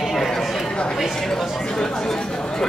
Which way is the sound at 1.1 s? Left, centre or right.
Centre.